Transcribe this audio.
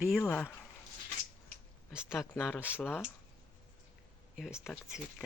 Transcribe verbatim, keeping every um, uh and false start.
Біла ось так наросла і ось так цвіте.